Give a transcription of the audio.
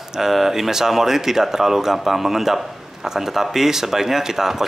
Image armor ini tidak terlalu gampang mengendap. Akan tetapi sebaiknya kita